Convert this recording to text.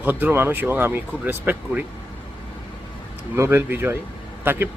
ভদ্র মানুষ এবং আমি খুব রেসপেক্ট করি, নোবেল বিজয়ী, তাকে।